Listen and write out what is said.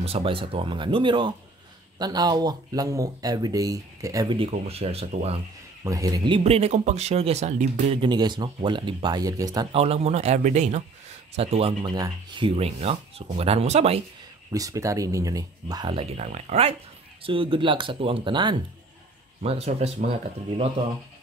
Mosabay sa tuang mga numero, tan-aw lang mo everyday kay everyday ko mo share sa tuang mga hearing. Libre na kong pag-share, guys, ha. Libre na jud ni, guys, no. Wala ni bayad, guys. Tan-aw lang mo, no, everyday, no, sa tuang mga hearing, no. So kung ganahan mo sabay, respetari ninyo ni, bahala ginagmay. Alright. So good luck sa tuang tanan. Mga ka-surprise, mga katridiloto.